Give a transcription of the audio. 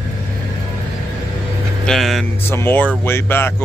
And some more way back